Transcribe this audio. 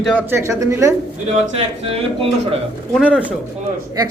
দুইটা বাচ্চা একসাথে নিলে? দুইটা বাচ্চা একসাথে নিলে 1500 টাকা। 1500? 1500।